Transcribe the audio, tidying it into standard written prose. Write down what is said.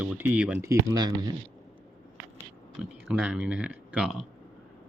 ดูที่วันที่ข้างล่างนะฮะ วันที่ข้างล่างนี้นะฮะก็